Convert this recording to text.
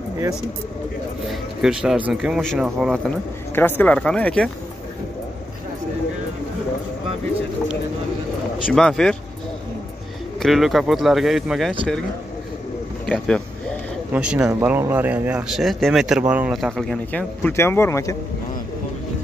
Egasi. Ko'rishlaringiz mumkin mashina holatini. Kraskalari qanday aka? Shu bamper. Krilo kapotlariga o'tmagan hech qayerga. Gap yo'q. Mashinani ballonlari ham yaxshi. Demetr ballonlar taqilgan ekan. Pulti ham bormi aka?